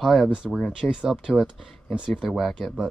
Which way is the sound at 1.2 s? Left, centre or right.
Centre.